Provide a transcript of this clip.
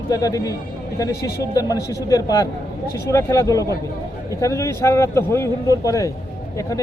Academy, এখানে শিশু উদ্যান মানে শিশুদের পার্ক, শিশুরা খেলাধুলা করবে। এখানে যদি সারা রাত হই হুল্লোড় করে, এখানে।